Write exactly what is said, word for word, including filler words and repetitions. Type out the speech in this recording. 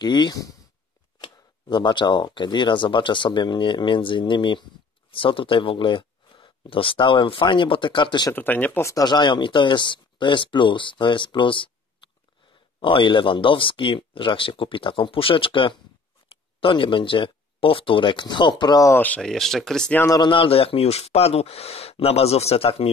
Zobaczę, o, Khedira, zobaczę sobie mnie, między innymi, co tutaj w ogóle dostałem. Fajnie, bo te karty się tutaj nie powtarzają i to jest, to jest plus, to jest plus. O, i Lewandowski, że jak się kupi taką puszeczkę, to nie będzie powtórek. No proszę, jeszcze Cristiano Ronaldo, jak mi już wpadł na bazówce, tak mi